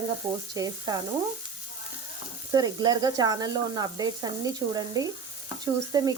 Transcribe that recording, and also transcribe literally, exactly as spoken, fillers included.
Post చేస్తాను. So రెగ్యులర్గా ఛానల్లో ఉన్న అప్డేట్స్ అన్నీ చూడండి. చూస్తే మీకు.